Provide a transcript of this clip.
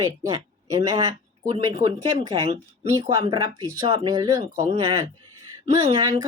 ร็จเนี่ยเห็นไหมคะคุณเป็นคนเข้มแข็งมีความรับผิดชอบในเรื่องของงาน เมื่องาน